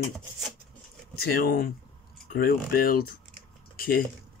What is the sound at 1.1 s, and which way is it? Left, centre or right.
Speech, left.